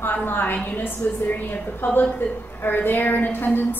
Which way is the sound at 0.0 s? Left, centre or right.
Left.